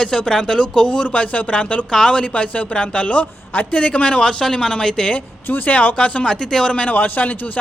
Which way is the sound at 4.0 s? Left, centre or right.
Left.